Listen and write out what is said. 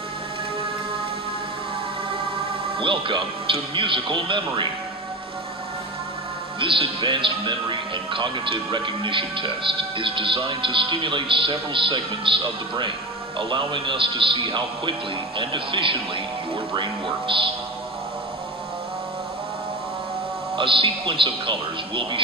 Welcome to Musical Memory. This advanced memory and cognitive recognition test is designed to stimulate several segments of the brain, allowing us to see how quickly and efficiently your brain works. A sequence of colors will be